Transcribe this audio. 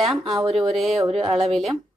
ആ ഒരു ഒരേ ഒരു അളവിലും.